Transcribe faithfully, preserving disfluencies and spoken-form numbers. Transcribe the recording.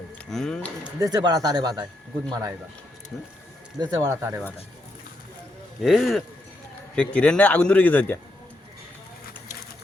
হুম। দেশে বাড়া তারে বাদায় গুদ মারা এবার। হুম? দেশে বাড়া তারে বাদায়। এ সে কিরেন আগুন ধরে গেছে।